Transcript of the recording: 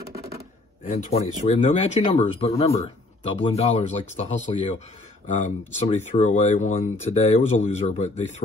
And 20. So we have no matching numbers, but remember, Dublin Dollars likes to hustle you. Somebody threw away one today. It was a loser, but they threw